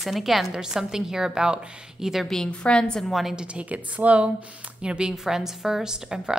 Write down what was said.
And again, there's something here about either being friends and wanting to take it slow, being friends first, and for